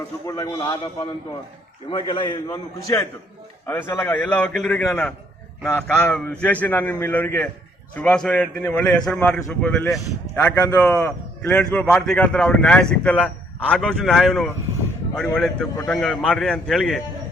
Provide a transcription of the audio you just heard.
ಸುಪುರ್ದಾಗ ಒಂದು ಆದಪ್ಪ ಅಂತೂ ನಿಮಗೆಲ್ಲ ಒಂದು ಖುಷಿ ಆಯ್ತು. ಅದ್ರ ಸಲ ಎಲ್ಲ ವಕೀಲರಿಗೆ ನಾನು ವಿಶೇಷ ನಾನು ನಿಮ್ಮೆಲ್ಲರಿಗೆ ಶುಭಾಶಯ ಹೇಳ್ತೀನಿ. ಒಳ್ಳೆ ಹೆಸರು ಮಾಡ್ರಿ ಸುಪುರದಲ್ಲಿ. ಯಾಕಂದ್ರೆ ಕ್ಲೈಂಟ್ಸ್ಗಳು ಭಾಳ ತಿಗಾಡ್ತಾರೆ, ಅವ್ರಿಗೆ ನ್ಯಾಯ ಸಿಗ್ತಲ್ಲ. ಆಗೋಷ್ಟು ನ್ಯಾಯವನ್ನು ಅವ್ರಿಗೆ ಒಳ್ಳೆ ಕೊಟ್ಟಂಗೆ ಮಾಡ್ರಿ ಅಂತ ಹೇಳಿ.